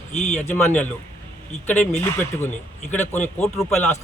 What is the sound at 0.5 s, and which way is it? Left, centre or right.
Speech, centre.